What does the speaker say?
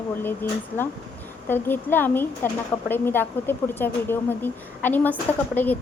बोलले जीन्सला. तर घेतलं आम्ही त्यांना कपडे, मी दाखवते पुढच्या व्हिडिओमध्ये. आणि मस्त कपडे घेतले.